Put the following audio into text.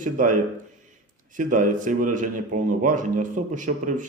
Сідає це вираження повноваження особи, що.